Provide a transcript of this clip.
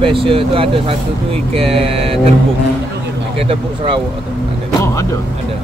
Special tu ada satu tu ikan terbuk. Ikan terbuk Sarawak tu ada. Oh, ada. Ada.